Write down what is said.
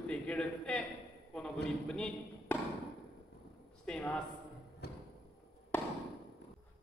っていけるんで、このグリップにしています。